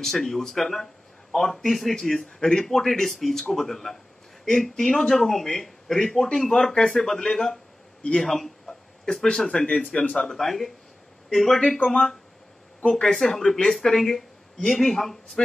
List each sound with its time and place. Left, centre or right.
0.0 s speech: centre
1.6 s speech: centre
6.5 s speech: centre
8.6 s a sound: centre
10.1 s speech: centre